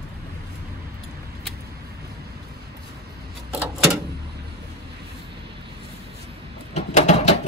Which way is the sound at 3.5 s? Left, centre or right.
Centre.